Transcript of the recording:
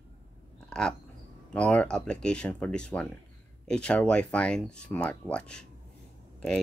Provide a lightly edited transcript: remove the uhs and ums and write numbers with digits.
app or application for this one, Hryfine smartwatch. Okay,